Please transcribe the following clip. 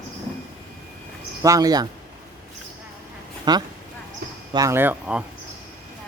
ว่างหรือยัง ฮะ ว่างแล้ว อ๋อ